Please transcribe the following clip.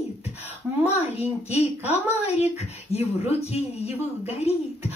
Маленький комарик, и в руке его горит.